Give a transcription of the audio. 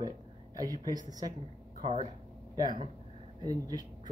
It as you place the second card down, and then you just